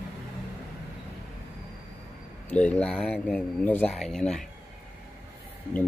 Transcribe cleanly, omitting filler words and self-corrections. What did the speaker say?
Đây lá nó dài như này. Nhưng